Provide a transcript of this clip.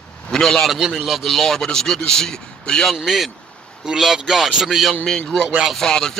We know a lot of women love the Lord, but it's good to see the young men who love God. So many young men grew up without father.